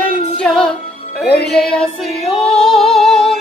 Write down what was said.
Öyle yazıyor.